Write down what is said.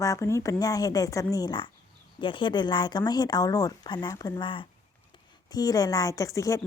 ว่าเพิ่นมีปัญญาเฮ็ดได้ส่ำนี้ล่ะ อยากเฮ็ดได้หลายก็มาเฮ็ดเอาโลดพะนะเพิ่นว่า ที่หลายๆ จักสิเฮ็ด